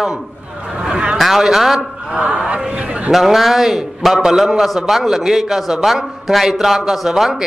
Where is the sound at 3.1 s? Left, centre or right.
Centre.